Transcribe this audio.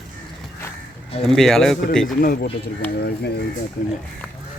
தம்பி அழகு குட்டி. சின்னது போட்டு வச்சுருப்பேன். அது வரைக்குமே இதுதான் எப்பயுமே.